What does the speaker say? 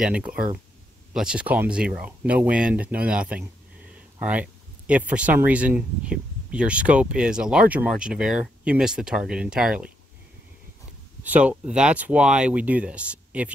Identical, or let's just call them zero. No wind, no nothing. All right. If for some reason your scope is a larger margin of error, you miss the target entirely. So that's why we do this. If